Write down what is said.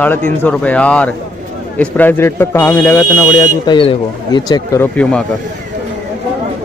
350 रुपये यार, इस प्राइस रेट पर कहाँ मिलेगा इतना बढ़िया जूता। ये देखो, ये चेक करो प्यूमा का।